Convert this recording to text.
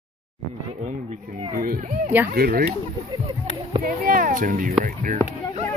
We can do it. Yeah. Good, right? It's gonna be right there.